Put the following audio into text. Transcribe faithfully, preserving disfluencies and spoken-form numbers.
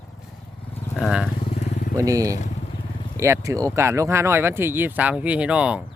อ่า วันนี้ แอดถือโอกาสลงฮานอยวันที่ ยี่สิบสามให้พี่ให้น้อง